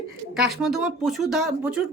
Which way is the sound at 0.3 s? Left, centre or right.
Centre.